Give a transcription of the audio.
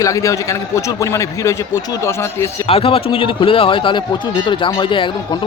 লাগিয়ে দেওয়া হয়েছে, কেন কি প্রচুর পরিমাণে ভিড় হয়েছে, প্রচুর দর্শনার্থী এসেছে। আরখাবা চুঙ্গি যদি খুলে দেওয়া হয় তাহলে প্রচুর ভেতরে জাম হয়ে যায়, একদম কন্ট্রোল।